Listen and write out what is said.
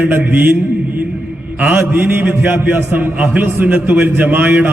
ദീൻ, ആ ദീനീ വിദ്യാഭ്യാസം അഹ്ലുസുന്നത്ത് വൽ ജമാഅയുടെ.